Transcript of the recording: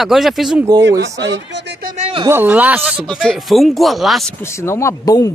Agora já fez um gol, isso aí. Golaço, foi um golaço, por sinal, uma bomba.